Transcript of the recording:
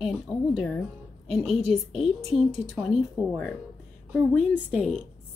And older and ages 18 to 24. For Wednesday,